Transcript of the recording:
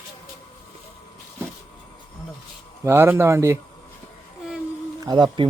വേറെന്താ വേണ്ടി? അത് അപ്പി.